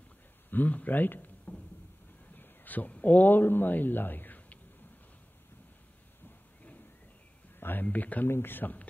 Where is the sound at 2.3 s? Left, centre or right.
Left.